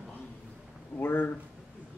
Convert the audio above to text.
We're